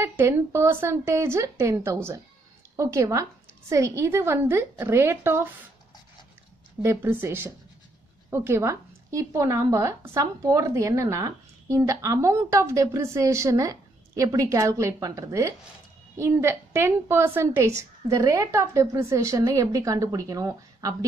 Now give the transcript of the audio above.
10% 10,000. ஓகேவா? சரி, இது வந்து rate of depreciation. ஓகேவா? இப்போ நாம சம் போடுறது என்னன்னா, இந்த அமௌண்ட் ஆஃப் டெப்ரிசியேஷனை எப்படி கால்குலேட் பண்றது, இந்த 10% இந்த ரேட் ஆஃப் டெப்ரிசியேஷனை எப்படி கண்டுபிடிக்கணும் அப்படி.